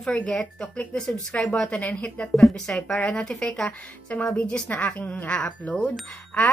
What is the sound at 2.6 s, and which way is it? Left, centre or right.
Speech, centre.